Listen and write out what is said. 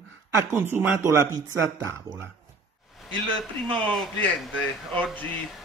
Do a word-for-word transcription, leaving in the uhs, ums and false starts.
ha consumato la pizza a tavola. Il primo cliente oggi.